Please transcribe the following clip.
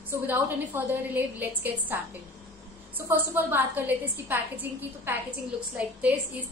So without any further delay, let's get started. So first of all बात कर लेते हैं इसकी पैकेजिंग की। तो packaging looks like this. इस